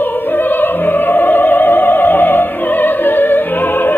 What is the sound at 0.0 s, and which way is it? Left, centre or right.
Opera, left.